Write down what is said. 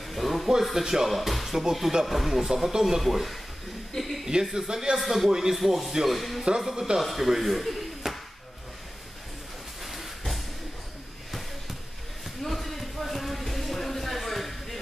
Рукой сначала, чтобы он туда прогнулся, а потом ногой. Если залез ногой и не смог сделать, сразу вытаскивай ее. Nu, tine de poate nu de secunde n-ai voie.